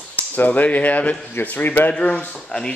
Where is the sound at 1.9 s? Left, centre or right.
Left.